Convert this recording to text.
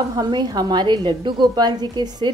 अब हमें हमारे लड्डू गोपाल जी के सिर